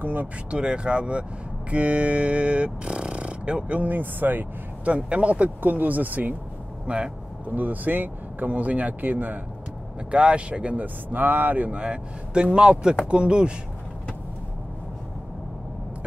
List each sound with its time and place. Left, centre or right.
0.0 s vehicle: right
0.5 s speech: right
4.8 s speech: right
6.9 s speech: right
7.4 s speech: right
10.1 s speech: right